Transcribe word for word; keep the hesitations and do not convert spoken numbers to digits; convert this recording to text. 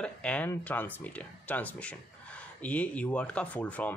And transmitter transmission, ये यूआर्ट का full form.